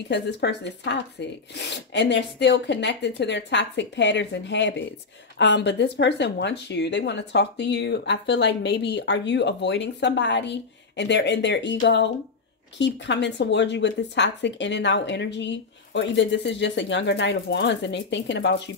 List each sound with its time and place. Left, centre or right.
0.1 s speech: left